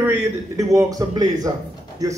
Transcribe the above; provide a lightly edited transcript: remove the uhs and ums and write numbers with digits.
Read the works of Blaser, you